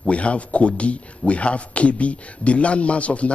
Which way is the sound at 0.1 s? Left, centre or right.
Left.